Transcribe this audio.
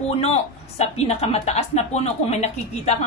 Puno, sa pinakamataas na puno, kung may nakikita.